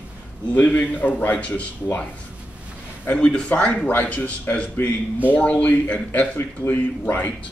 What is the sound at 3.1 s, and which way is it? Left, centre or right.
Speech, centre.